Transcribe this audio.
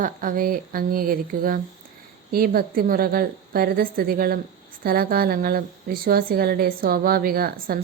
അവയെ അംഗീകരിക്കുക. ഈ ഭക്തിമുറകൾ പരിതസ്ഥിതികളും സ്ഥലകാലങ്ങളും വിശ്വാസികളുടെ സ്വാഭാവിക.